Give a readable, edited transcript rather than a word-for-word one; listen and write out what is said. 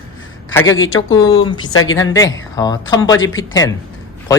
가격이 조금 비싸긴 한데 턴버지 P10,